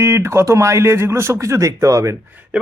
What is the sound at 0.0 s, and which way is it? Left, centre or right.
Speech, right.